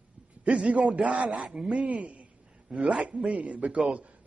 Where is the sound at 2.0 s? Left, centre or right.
Right.